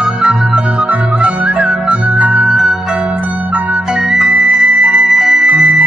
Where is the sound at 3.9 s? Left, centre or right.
Centre.